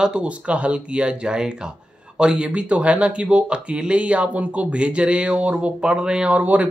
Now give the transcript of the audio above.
तो उसका हल किया जाएगा। और ये भी तो है ना कि वो अकेले ही आप उनको भेज रहे हो और वो पढ़ रहे हैं और वो।